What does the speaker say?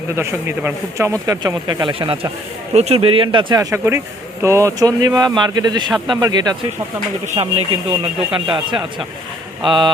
কিন্তু দর্শক নিতে পারেন। খুব চমৎকার চমৎকার কালেকশন। আচ্ছা, প্রচুর ভেরিয়েন্ট আছে আশা করি। তো চন্দ্রিমা মার্কেটে যে 7 নম্বর গেট আছে, 7 নম্বর গেটের সামনে কিন্তু ওনার দোকানটা আছে। আচ্ছা,